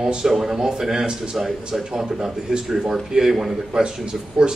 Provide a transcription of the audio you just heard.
Also, and I'm often asked as I talk about the history of RPA, one of the questions, of course,